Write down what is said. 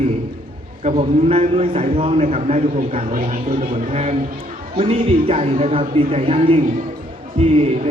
กับผมนายมวยสายทองนะครับนายกองค์การบริหารส่วนตำบลแคน วันนี้ดีใจนะครับ ดีใจอย่างยิ่ง ที่ได้